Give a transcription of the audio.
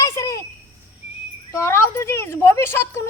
এই সেরি, তোরাও দুজি ভবিষ্যৎ কোনো।